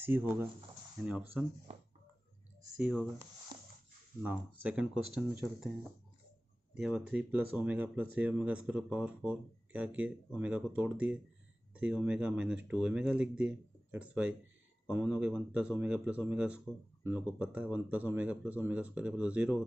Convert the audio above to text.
सी होगा, यानी option C होगा। Now second question में चलते हैं। दिया हुआ 3 plus omega plus 3 omega square power 4, क्या किए, ओमेगा को तोड़ दिए, 3 omega minus 2 omega लिख दिए। That's why common हो गया 1 plus omega plus omega square. हम लोग को पता है 1 plus omega plus omega square zero।